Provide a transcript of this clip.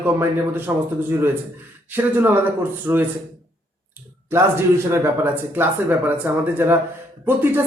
কম্বাইন্ডের মধ্যে সমস্ত কিছুই রয়েছে, সেটার জন্য আলাদা কোর্স রয়েছে। ক্লাস ডিউরেশনের ব্যাপার আছে, ক্লাসের ব্যাপার আছে। আমাদের যারা প্রতিটা